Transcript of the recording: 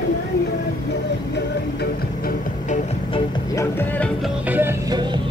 Ja teraz dobrze wiem.